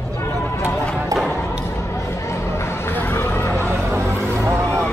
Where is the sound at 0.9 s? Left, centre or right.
Centre.